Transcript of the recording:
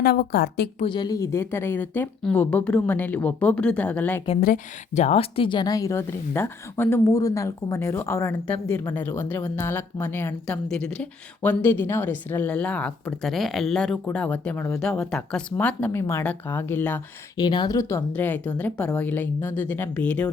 ನಾವು ಕಾರ್ತಿಕ್ ಪೂಜೆಯಲ್ಲಿ ಇದೇ ಥರ ಇರುತ್ತೆ. ಒಬ್ಬೊಬ್ಬರು ಮನೇಲಿ ಒಬ್ಬೊಬ್ರದ್ದಾಗಲ್ಲ, ಯಾಕೆಂದರೆ ಜಾಸ್ತಿ ಜನ ಇರೋದ್ರಿಂದ ಒಂದು 3-4 ಮನೆಯವರು, ಅವ್ರ ಅಣ್ಣ ತಮ್ಮದಿರ ಮನೆಯವರು, ಅಂದರೆ ಒಂದು 4 ಮನೆ ಅಣ್ಣ ತಮ್ಮದಿರಿದ್ರೆ ಒಂದೇ ದಿನ ಅವ್ರ ಹೆಸರಲ್ಲೆಲ್ಲ ಹಾಕ್ಬಿಡ್ತಾರೆ. ಎಲ್ಲರೂ ಕೂಡ ಅವತ್ತೇ ಮಾಡ್ಬೋದು. ಅವತ್ತು ಅಕಸ್ಮಾತ್ ನಮಗೆ ಮಾಡೋಕ್ಕಾಗಿಲ್ಲ, ಏನಾದರೂ ತೊಂದರೆ ಆಯಿತು ಅಂದರೆ ಪರವಾಗಿಲ್ಲ, ಇನ್ನೊಂದು ದಿನ ಬೇರೆಯವ್ರ.